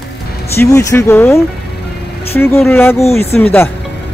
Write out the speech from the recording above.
GV70 출고를 하고 있습니다.